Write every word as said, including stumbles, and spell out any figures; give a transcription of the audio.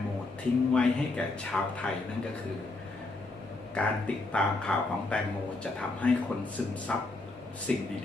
โมทิ้งไว้ให้แก่ชาวไทยนั่นก็คือ การติดตามข่าวของแตงโมจะทำให้คนซึมซับสิ่งดี